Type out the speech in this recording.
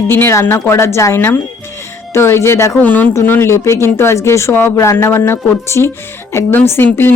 দিনে রান্না করা যায় না। তো এই যে দেখো উনুন টুনুন লেপে কিন্তু আজকে সব রান্না বান্না করছি, একদম সিম্পল।